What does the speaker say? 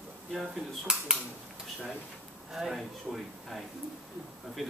Ja, vindt het zij. Hij. Sorry, hij. Maar vindt